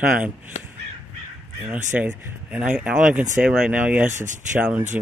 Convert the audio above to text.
Time. You know what I'm saying? And all I can say right now, yes, it's challenging.